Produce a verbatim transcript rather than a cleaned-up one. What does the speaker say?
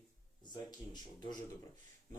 Закінчив. Дуже добре. Ну,